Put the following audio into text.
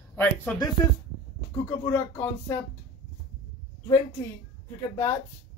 Alright, so this is Kookaburra Concept 20 cricket bats.